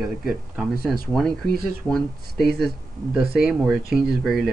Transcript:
Other. Good. Common sense. One increases, one stays the same, or it changes very little.